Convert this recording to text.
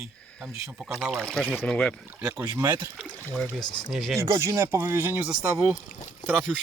Tam gdzie się pokazała Pokażmy ten łeb. Jakoś metr. Łeb jest nieziemski. I godzinę po wywiezieniu zestawu trafił się.